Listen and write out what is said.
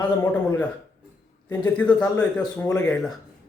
माझा मोठा मुलगा त्यांच्या तिथं चाललो आहे त्या सुमोला घ्यायला.